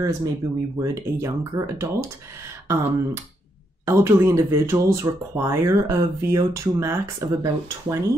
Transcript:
As maybe we would a younger adult. Elderly individuals require a VO₂ max of about 20.